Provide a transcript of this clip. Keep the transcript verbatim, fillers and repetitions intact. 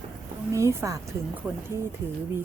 ตรงนี้ฝากถึงคนที่ถือวี